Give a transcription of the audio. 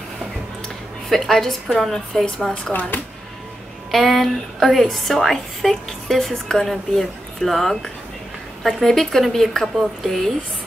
I just put on a face mask on. And okay, so I think this is gonna be a vlog. Like maybe it's gonna be a couple of days.